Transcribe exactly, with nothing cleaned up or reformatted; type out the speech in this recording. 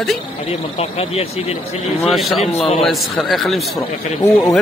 هذه؟ هذه منطقة ديال سيدي الحسن. ما شاء الله، الله يسخر. إقليم صفرو.